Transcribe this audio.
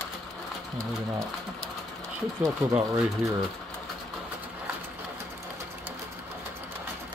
And we're gonna should fill to about right here.